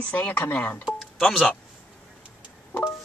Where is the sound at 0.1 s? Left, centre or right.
Left.